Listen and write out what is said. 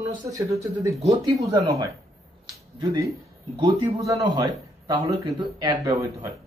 হচ্ছে সেটা হচ্ছে যদি গতি বোঝানো হয়, যদি গতি বোঝানো হয় তাহলে কিন্তু অ্যাট ব্যবহৃত হয়।